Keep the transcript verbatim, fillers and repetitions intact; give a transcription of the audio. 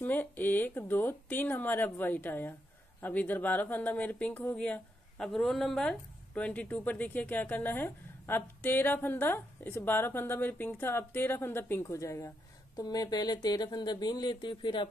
में एक दो तीन हमारा अब वाइट आया। अब इधर बारह फंदा मेरे पिंक हो गया। अब रो number twenty two पर देखिए क्या करना है। अब तेरह फंदा, इस बारह फंदा मेरे पिंक था, अब तेरह फंदा पिंक हो जाएगा। तो मैं पहले तेरह फंदा बीन लेती हूँ, फिर आप।